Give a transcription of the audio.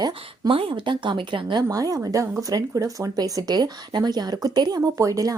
மாயாவை தான் காமிக்கிறாங்க. மாயா வந்து அவங்க ஃப்ரெண்ட் கூட ஃபோன் பேசிட்டு நம்ம யாருக்கும் தெரியாம போயிடலாம்.